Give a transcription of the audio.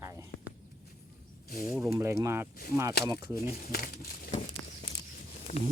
โอ้ลมแรงมากมากครับเมื่อคืนนี้นะครับ